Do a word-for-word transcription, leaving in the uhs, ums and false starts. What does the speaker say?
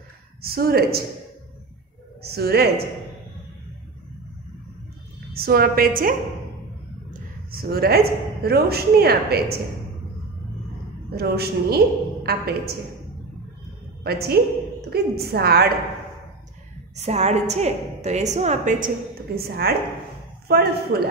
સૂરજ. સૂરજ શું આપે છે? સૂરજ રોશની આપે છે, રોશની આપે છે. પછી તો કે ઝાડ. ઝાડ છે તો એ શું આપે છે? તો કે ઝાડ ફળ ફૂલ.